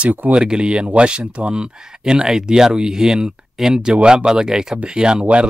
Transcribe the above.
Ku wargeliyeen Washington in ay diyaar u yihiin in jawaab adag ay ka bixiyaan weerar.